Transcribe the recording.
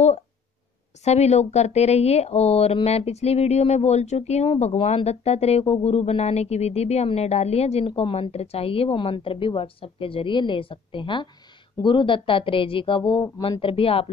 सभी लोग करते रहिए। और मैं पिछली वीडियो में बोल चुकी हूँ, भगवान दत्तात्रेय को गुरु बनाने की विधि भी हमने डाली है। जिनको मंत्र चाहिए वो मंत्र भी व्हाट्सएप के जरिए ले सकते हैं। गुरु दत्तात्रेय जी का वो मंत्र भी आप।